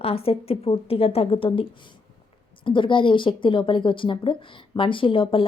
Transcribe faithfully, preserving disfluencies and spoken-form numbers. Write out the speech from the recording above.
ఆ శక్తి పూర్తిగా తగ్గుతుంది. దుర్గాదేవి శక్తి లోపలికి వచ్చినప్పుడు మనిషి లోపల.